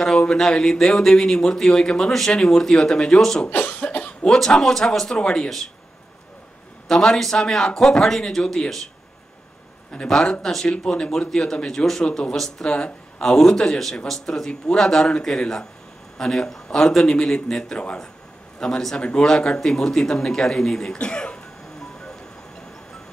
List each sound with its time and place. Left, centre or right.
0.3 s speech: centre
3.4 s cough: left
4.2 s speech: centre
6.9 s speech: centre
10.0 s a man's voice: centre
21.0 s cough: centre